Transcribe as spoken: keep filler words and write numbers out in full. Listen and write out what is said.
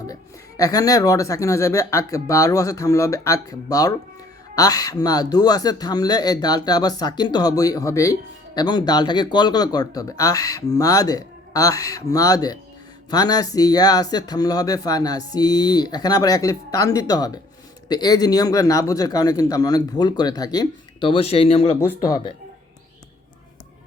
হবে। এখানে রড সাকিন হয়ে যাবে, আক বারো আছে থামলে হবে আক বার। আহমাদু আছে থামলে এই দালটা আবার সাকিন তো হবেই হবেই এবং দালটাকে কলকল করতে হবে, আহমাদ আহমাদ। ফানাসিয়া আছে থামলে হবে ফানাসি, এখানে আবার এক লিফ টান দিতে হবে। তো এই যে নিয়মগুলো না বোঝার কারণে কিন্তু আমরা অনেক ভুল করে থাকি, তো অবশ্যই এই নিয়মগুলো বুঝতে হবে।